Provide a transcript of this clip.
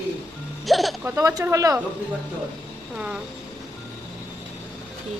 কত বছর হলো? 24 বছর। হ্যাঁ। ঠিক।